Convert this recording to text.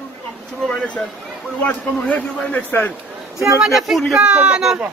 Come over next side. But the water come heavy over the next side. So yeah, when they couldn't get to come back over.